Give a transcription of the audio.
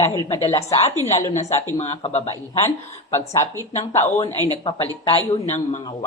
Dahil madalas sa atin, lalo na sa ating mga kababaihan, pagsapit ng taon ay nagpapalit tayo ng mga